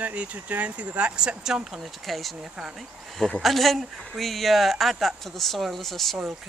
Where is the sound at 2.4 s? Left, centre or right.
Centre.